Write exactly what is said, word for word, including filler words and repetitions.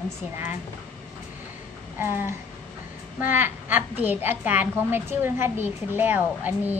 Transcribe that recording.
จั่งซี้นะ เอ่อ มาอัปเดตอาการของแมทธิวนะคะดีขึ้นแล้ว อันนี้